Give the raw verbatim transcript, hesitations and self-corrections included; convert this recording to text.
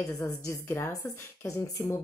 As desgraças, que a gente se